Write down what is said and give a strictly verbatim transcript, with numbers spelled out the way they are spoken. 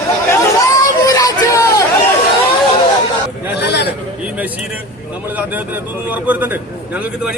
ഞാൻ ചോദിക്കട്ടെ, ഈ മെഷീന് നമ്മൾ അദ്ദേഹത്തിന് എത്തുന്നു ഉറപ്പുവരുത്തണ്ടേ? ഞങ്ങൾക്ക് ഇത്.